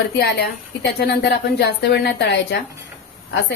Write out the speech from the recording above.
वरती आल्या की त्याच्यानंतर आपण जास्त वेळ नाही तळायच्या. असं.